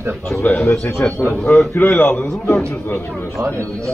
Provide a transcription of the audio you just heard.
Çıpra yani. Kiloyla aldınız mı 400 lira kilosu.